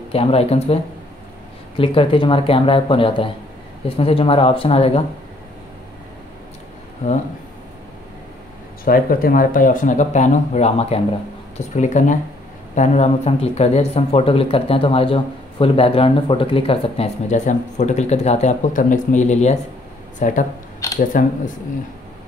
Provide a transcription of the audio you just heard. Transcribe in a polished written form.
Camera icons पे click करते ही जो हमारा कैमरा ओपन हो जाता है। इसमें से जो हमारा ऑप्शन आ जाएगा, स्वाइप करते हमारे पास ऑप्शन आएगा पैनोरामा कैमरा, तो उस पर क्लिक करना है। पैनोरामा पर हम क्लिक कर दिया। जैसे हम फोटो क्लिक करते हैं तो हमारे जो फुल बैकग्राउंड में फ़ोटो क्लिक कर सकते हैं इसमें। जैसे हम फोटो क्लिक कर दिखाते हैं आपको, तो हमने इसमें ये ले लिया है सेटअप। जैसे हम